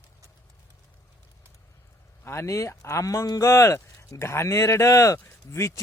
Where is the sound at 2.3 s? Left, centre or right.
Left.